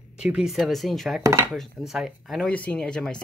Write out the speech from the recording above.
Two pieces of a CineTrack, which push on the side. I know you're seeing the edge of my